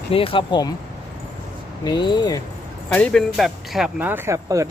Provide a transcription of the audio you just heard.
นี่ครับผม นี่ อันนี้เป็นแบบ cab นะ cab เปิด